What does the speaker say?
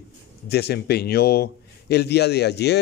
Desempeñó el día de ayer.